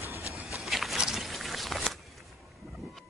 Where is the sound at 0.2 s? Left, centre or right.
Left.